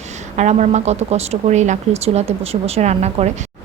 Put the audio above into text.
আর আমার মা কত কষ্ট করে এই লাকড়ির চুলাতে বসে বসে রান্না করে।